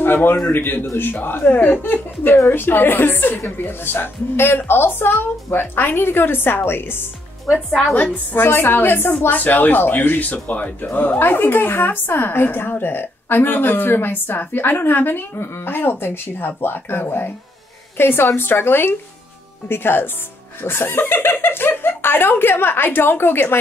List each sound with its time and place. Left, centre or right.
0.0 s speech: left
7.9 s a woman's voice: left
8.4 s speech: left